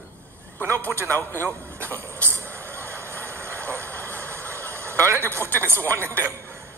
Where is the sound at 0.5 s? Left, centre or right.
Left.